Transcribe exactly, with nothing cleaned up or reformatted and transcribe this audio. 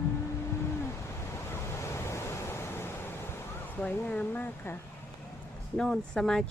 สวยงามมากค่ะ โน่นสมา